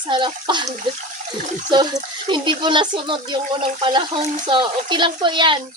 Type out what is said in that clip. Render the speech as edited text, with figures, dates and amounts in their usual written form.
Sa lapag. So, hindi po nasunod yung unang panahon. So, okay lang po yan.